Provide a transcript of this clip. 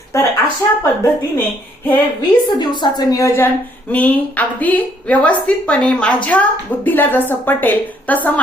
तर अशा पद्धतीने हे 20 दिवसाचं नियोजन मी अगदी व्यवस्थितपणे माझ्या बुद्धीला जसं पटेल तसं.